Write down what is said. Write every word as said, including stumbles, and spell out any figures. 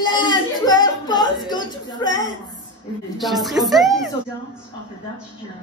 twelve points go to France. Je suis stressée.